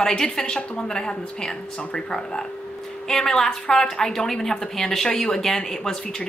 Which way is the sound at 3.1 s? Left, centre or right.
Centre.